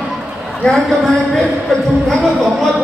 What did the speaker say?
งานกำแพงเพชรประชุมครั้งละ200